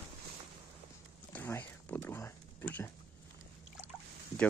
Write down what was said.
Давай, подруга, біжи.